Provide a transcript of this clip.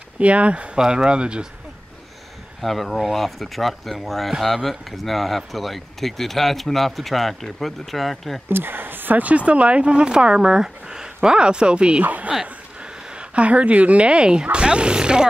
Yeah. But I'd rather just have it roll off the truck than where I have it, because now I have to take the attachment off the tractor, put the tractor. Such is the life of a farmer. Wow, Sophie. What? I heard you neigh. That was Storm.